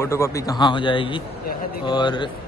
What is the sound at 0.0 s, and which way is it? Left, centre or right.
A man's voice, centre.